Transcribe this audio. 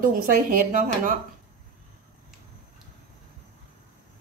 ตุ้งใส่เห็ดเนาะค่ะเนาะ